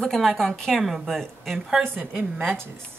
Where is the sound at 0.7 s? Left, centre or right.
Centre.